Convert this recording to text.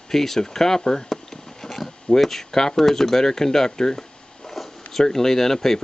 Piece of copper, which copper is a better conductor certainly than a paper.